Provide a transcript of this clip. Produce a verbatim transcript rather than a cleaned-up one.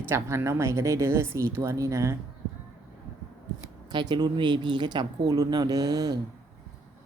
จับหันเอาใหม่ก็ได้เด้อสี่ตัวนี้นะ ใครจะลุ้น วี ไอ พี ก็จับคู่ลุ้นเอาเด้อ